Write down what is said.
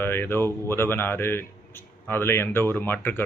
ஏதோ உதவினார், அதில் எந்த ஒரு மாற்று.